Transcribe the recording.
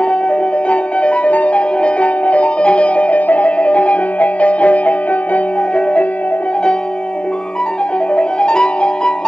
(no speech)